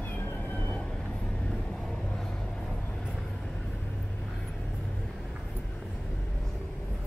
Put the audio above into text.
(no speech)